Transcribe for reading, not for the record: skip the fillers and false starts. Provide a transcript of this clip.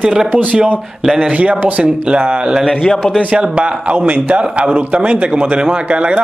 Y repulsión, la energía potencial va a aumentar abruptamente, como tenemos acá en la gráfica.